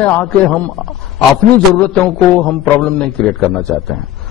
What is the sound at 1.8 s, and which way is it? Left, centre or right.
A man's voice, centre.